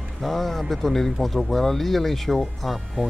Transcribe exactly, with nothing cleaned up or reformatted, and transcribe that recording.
A betoneira encontrou com ela ali, ela encheu a, com